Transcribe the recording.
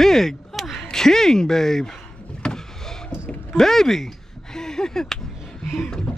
Big king, babe. Baby.